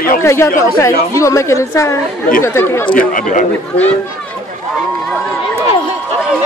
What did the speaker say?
Okay, y'all go. Okay, you gonna make it in time? You gonna take care? Yeah, I'll be all right.